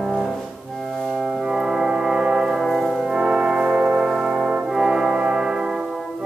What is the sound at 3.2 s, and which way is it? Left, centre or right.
Brass instrument, centre.